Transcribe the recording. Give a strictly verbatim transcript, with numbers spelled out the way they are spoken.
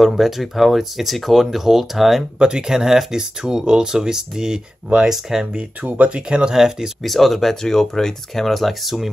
On battery power, it's, it's recording the whole time, but we can have this too also with the Wyze Cam V two, but we cannot have this with other battery operated cameras like Sumi.